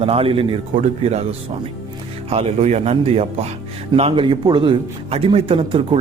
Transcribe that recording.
நாளிலே நீர் கொடுப்பீராக சுவாமி. ஹல்லேலூயா. நன்றி அப்பா. நாங்கள் இப்பொழுது அடிமைத்தனத்திற்குள்